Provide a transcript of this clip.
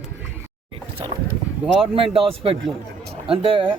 Government hospital అంటే.